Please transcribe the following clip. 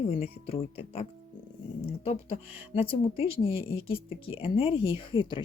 Ви не хитруйте. Так? Тобто на цьому тижні якісь такі енергії.